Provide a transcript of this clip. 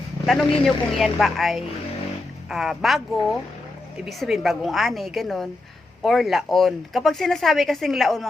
Tanungin nyo kung yan ba ay bago, ibig sabihin bagong ani, ganun, or laon. Kapag sinasabi kasing laon,